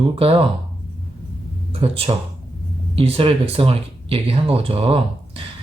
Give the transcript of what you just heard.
누굴까요? 그렇죠. 이스라엘 백성을 얘기한 거죠.